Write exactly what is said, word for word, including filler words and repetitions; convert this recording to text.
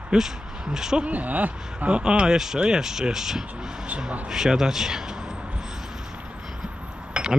Już? Szło? Nie. O, a, jeszcze, jeszcze, jeszcze. Trzeba. Wsiadać. A